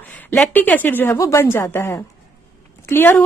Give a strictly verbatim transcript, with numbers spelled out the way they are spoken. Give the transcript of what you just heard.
Lactic acid जो है वो बन जाता है। क्लियर हुआ?